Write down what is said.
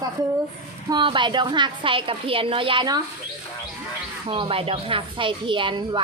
ก็คือห่อใบดอกหักใส่กับเทียนเนาะยายเนาะ ห่อใบดอกหักใส่เทียน